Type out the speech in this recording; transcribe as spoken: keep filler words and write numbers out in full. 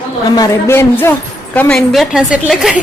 અમારે બેન જો કમાઈને બેઠા છે એટલે કઈ.